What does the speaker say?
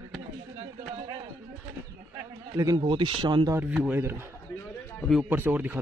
लेकिन बहुत ही शानदार व्यू है इधर का। अभी ऊपर से और दिखा।